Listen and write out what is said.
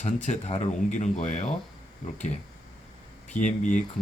전체 다를 옮기는 거예요. 이렇게 BNB.